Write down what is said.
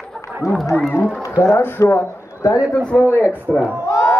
Угу, хорошо. Далее танцевал экстра.